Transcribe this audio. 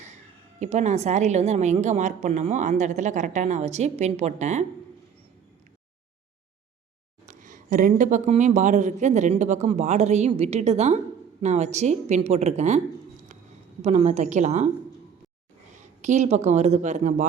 இப்போ நான் சாரியில் வந்து நம்ம எங்கே மார்க் பண்ணோமோ அந்த இடத்துல கரெக்டாக நான் வச்சு பின் போட்டேன். ரெண்டு பக்கமுமே பார்டர் இருக்குது. அந்த ரெண்டு பக்கம் பார்டரையும் விட்டுட்டு தான் நான் வச்சு பின் போட்டிருக்கேன். இப்போ நம்ம தைக்கலாம். கீழ் பக்கம் வருது பாருங்கள்.